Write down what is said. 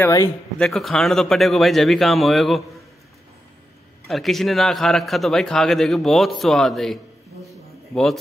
भाई देखो खाना तो पड़ेगा भाई, जब भी काम होएगा। और किसी ने ना खा रखा तो भाई खा के देखो, बहुत स्वाद है, बहुत।